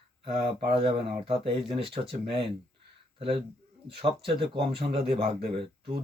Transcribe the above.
পারা যাবে না, অর্থাৎ এই জিনিসটা হচ্ছে মেইন। তাহলে সবচেয়ে কম সংখ্যা দিয়ে ভাগ দেবে, 2।